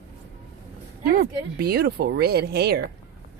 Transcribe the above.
Your beautiful red hair.